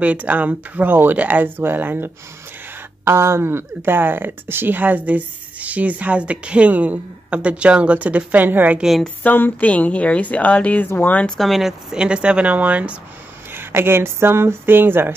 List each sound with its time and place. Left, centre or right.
0.0 s speech: right
3.1 s speech: right
9.2 s a woman's voice: left
11.3 s speech: centre
13.5 s speech: right